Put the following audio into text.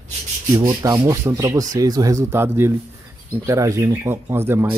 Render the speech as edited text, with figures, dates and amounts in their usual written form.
E vou estar mostrando para vocês o resultado dele interagindo com as demais.